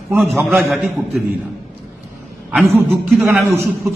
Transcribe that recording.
কোনো ঝগড়াঝাটি করতে দিই না। আমি খুব দুঃখিত, কারণ আমি ওষুধপত্র।